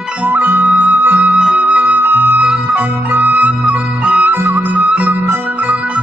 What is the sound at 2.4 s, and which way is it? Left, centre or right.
Music, right.